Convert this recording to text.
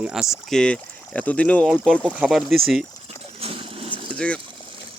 আজকে এতদিনও অল্প অল্প খাবার দিছি।